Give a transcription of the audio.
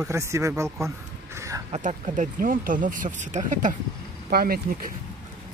Красивый балкон. А так, когда днем, то оно все в цветах. Это памятник.